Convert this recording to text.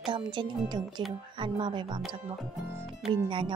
Tam jani wng tong tiro ani ma bai bamjak bo bini naina.